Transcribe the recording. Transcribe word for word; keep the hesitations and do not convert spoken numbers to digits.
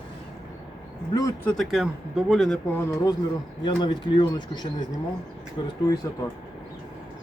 Блюдце таке доволі непоганого розміру. Я навіть клійоночку ще не знімав, користуюся так.